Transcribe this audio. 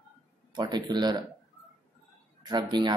particular drug being